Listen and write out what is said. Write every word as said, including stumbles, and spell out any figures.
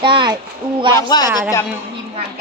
ได้อู หวังว่าจะจำทีมงาน